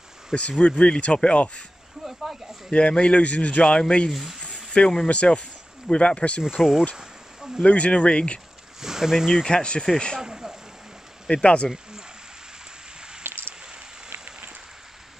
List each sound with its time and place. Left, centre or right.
0.3 s speech: left
2.0 s a sound: centre
2.7 s speech: left
3.6 s speech: left
4.1 s speech: centre
5.0 s speech: left
6.4 s speech: centre
7.0 s a sound: centre
7.6 s speech: left
8.8 s speech: centre
9.5 s speech: left
10.1 s a sound: centre
11.4 s speech: left
13.2 s a sound: right